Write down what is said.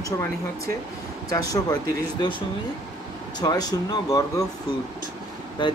মানে হচ্ছে 435.60 বর্গ ফুট। তাই।